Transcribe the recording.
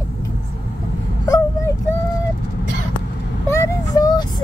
Oh my god! That is awesome!